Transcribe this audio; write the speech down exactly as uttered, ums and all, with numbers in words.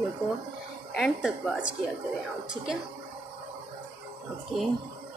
को एंड तक वॉच किया करें आप, ठीक है। ओके।